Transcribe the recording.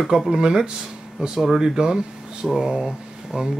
A couple of minutes, it's already done. So I'm